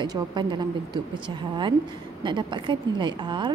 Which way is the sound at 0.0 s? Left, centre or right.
Centre.